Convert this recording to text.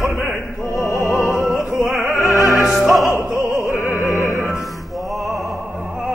Tormento questo core.